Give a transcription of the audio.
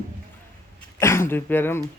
দুই পেয়ারের।